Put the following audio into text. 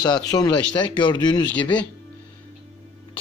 Saat sonra işte gördüğünüz gibi.